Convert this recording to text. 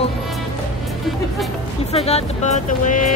You forgot about the way.